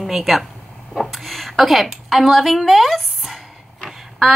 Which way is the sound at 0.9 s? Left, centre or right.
Centre.